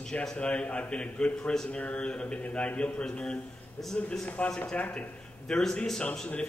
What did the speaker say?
Suggest that I've been a good prisoner, that I've been an ideal prisoner, and this is a classic tactic. There is the assumption that if